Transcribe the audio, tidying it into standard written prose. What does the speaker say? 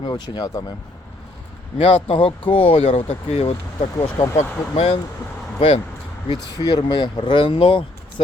Оченятами. М'ятного кольору, такий от також компактмен вен від фірми Renault.